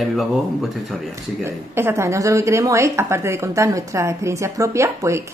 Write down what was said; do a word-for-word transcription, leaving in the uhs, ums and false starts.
A viva voz vuestra historia, si queréis. Exactamente, nosotros lo que queremos es, aparte de contar nuestras experiencias propias, pues.